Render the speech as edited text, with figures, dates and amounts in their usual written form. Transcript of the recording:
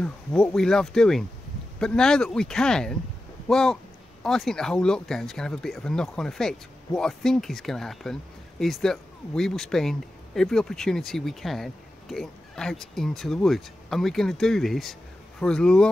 What we love doing. But now that we can, well, I think the whole lockdown is going to have a bit of a knock-on effect. What I think is going to happen is that we will spend every opportunity we can getting out into the woods, and we're going to do this for as long